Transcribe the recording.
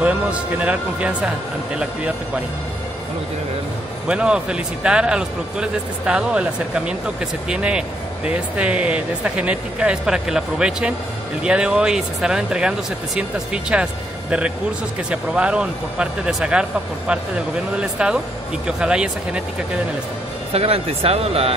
Podemos generar confianza ante la actividad pecuaria. Bueno, felicitar a los productores de este estado, el acercamiento que se tiene de esta genética es para que la aprovechen. El día de hoy se estarán entregando 700 fichas de recursos que se aprobaron por parte de Sagarpa, por parte del gobierno del estado, y que ojalá y esa genética quede en el estado. ¿Está garantizado la